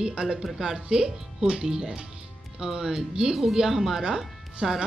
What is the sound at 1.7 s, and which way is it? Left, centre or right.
Speech, right.